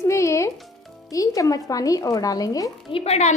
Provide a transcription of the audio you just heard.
इसमें ये 3 चम्मच पानी और डालेंगे। यहीं पर डालेंगे।